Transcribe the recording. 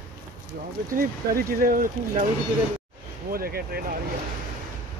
यहाँ पे इतनी प्यारी चीज़ें और इतनी लेवल की चीज़ें। वो देखें ट्रेन आ रही है।